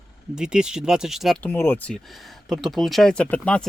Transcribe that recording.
У 2024 році. Тобто, виходить 15.